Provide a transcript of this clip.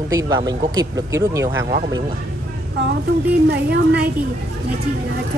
Thông tin và mình có kịp được cứu được nhiều hàng hóa của mình không ạ? Có thông tin mấy hôm nay thì nhà chị.